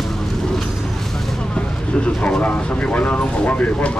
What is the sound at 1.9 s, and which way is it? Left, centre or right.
Speech, left.